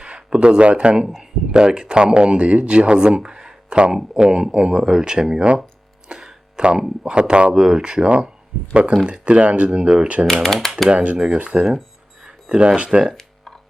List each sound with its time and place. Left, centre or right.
0.0 s speech: centre
6.1 s a sound: centre
6.8 s speech: centre
10.2 s speech: centre
10.8 s speech: right